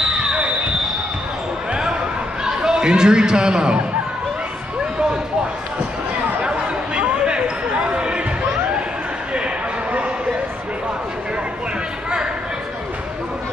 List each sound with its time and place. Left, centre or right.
0.0 s basketball bounce: centre
1.7 s basketball bounce: right
2.4 s a man's voice: centre
6.4 s chatter: right